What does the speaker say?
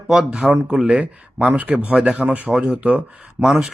পদ ধারণ করলে মানুষকে ভয় দেখানো সহজ হতো, মানুষ।